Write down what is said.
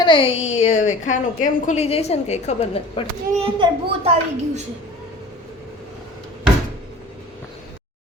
ને ઈ હવે ખાનું કેમ ખુલી જાય છે ને કઈ ખબર નથી પડતી. એની અંદર ભૂત આવી ગયું છે.